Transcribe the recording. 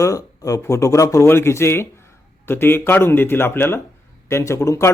Photographer ओळखीचे, तर ते काढून देतील आपल्याला, त्यांच्याकडून काढून.